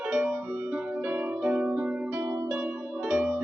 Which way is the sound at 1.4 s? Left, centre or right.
Centre.